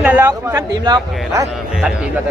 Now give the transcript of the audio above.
Là lộc, xanh tím lộc. Xanh tím là.